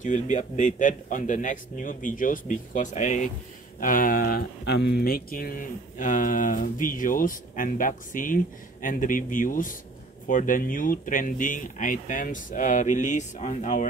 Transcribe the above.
You will be updated on the next new videos because I am making videos, unboxing and reviews for the new trending items released on our